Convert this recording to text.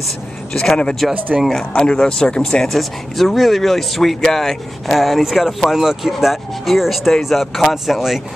Just kind of adjusting under those circumstances. He's a really, really sweet guy, and he's got a fun look. That ear stays up constantly.